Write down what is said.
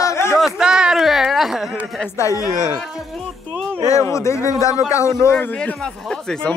Gostaram, velho? É isso daí, mano. Eu mudei de BMW, meu carro novo. Vocês são